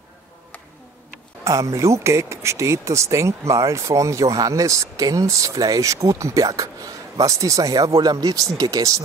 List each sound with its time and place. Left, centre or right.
1.4 s speech: right